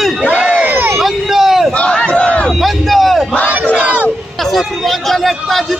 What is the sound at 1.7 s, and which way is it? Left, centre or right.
Speech, left.